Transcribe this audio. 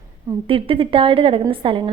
തിട്ട് തിട്ടായിട്ട് കിടക്കുന്ന സ്ഥലങ്ങൾ.